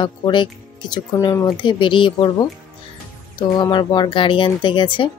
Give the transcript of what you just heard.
করে কিছুক্ষণের মধ্যে বেরিয়ে পড়ব। তো আমার বর গাড়ি আনতে গেছে।